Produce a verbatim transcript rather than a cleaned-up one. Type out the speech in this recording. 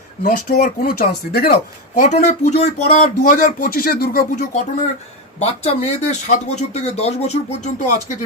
নষ্ট হওয়ার কোনো চান্স নেই। দেখে নাও, কটনে পুজোয় পড়ার দু হাজার পঁচিশে দুর্গাপুজো কটনের বাচ্চা মেয়েদের সাত বছর থেকে দশ বছর পর্যন্ত আজকে যে।